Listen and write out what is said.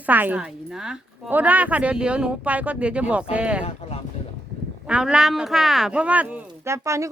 ใส่ ใส่นะ โอ้ได้ค่ะเดี๋ยวหนูไปก็เดี๋ยวจะบอกแก เขาลำด้วยเหรอ เอาลำค่ะ เพราะว่าแต่ไปนี่